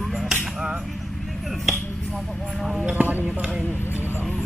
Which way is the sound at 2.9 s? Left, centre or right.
Right.